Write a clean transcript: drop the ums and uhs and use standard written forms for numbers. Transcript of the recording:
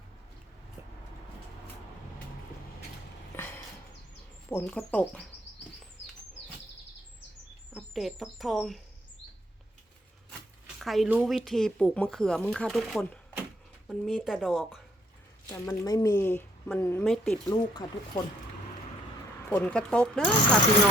ฝนก็ตก อัปเดตฟักทอง ใครรู้วิธีปลูกมะเขือมั้งคะทุกคน มันมีแต่ดอก แต่มันไม่ติดลูกค่ะทุกคน ฝนก็ตกเด้อค่ะพี่น้อง